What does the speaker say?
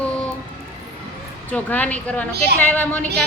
જો ઘા નહીં કરવાનો. કેટલા આવ્યા મોનિકા?